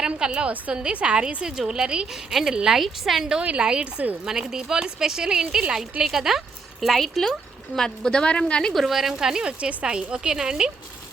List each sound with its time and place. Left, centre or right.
0.2 s speech: centre
3.4 s a woman's voice: centre
4.3 s a woman's voice: centre
8.7 s speech: centre